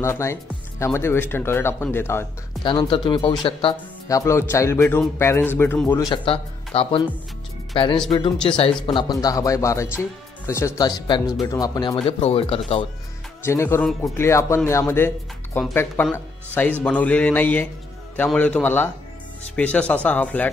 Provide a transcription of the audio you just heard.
नाही. यामध्ये western toilet आपण देत आहोत. त्यानंतर तुम्ही पाहू शकता, हे आपलं child bedroom, parents bedroom बोलू शकता. तर आपण पॅरेंट्स बेडरूमची साईज पण आपण 10 बाय 12ची प्रशस्त अशी पॅरेंट्स बेडरूम आपण यामध्ये प्रोव्हाइड करत आहोत, जेणेकरून कुठली आपण यामध्ये कॉम्पॅक्ट पण साईज बनवलेली नाही आहे. त्यामुळे तुम्हाला स्पेशस असा हा फ्लॅट.